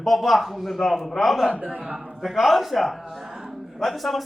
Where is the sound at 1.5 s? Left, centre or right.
Right.